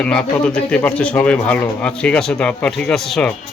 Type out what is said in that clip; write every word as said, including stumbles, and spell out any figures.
হাত পা তো দেখতে পাচ্ছি সবাই ভালো। আর ঠিক আছে তো, হাত পা ঠিক আছে সব?